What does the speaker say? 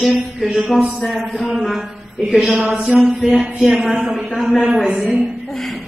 Chef que je considère grandement et que je mentionne fièrement comme étant ma voisine.